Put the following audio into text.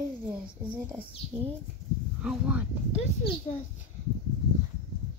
Is this? Is it a seed? Or what? This is this.